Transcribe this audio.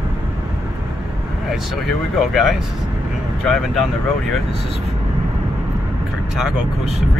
All right, so here we go, guys. We're driving down the road here. This is Cartago, Costa